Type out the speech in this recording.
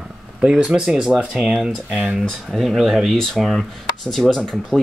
But he was missing his left hand, and I didn't really have a use for him since he wasn't complete.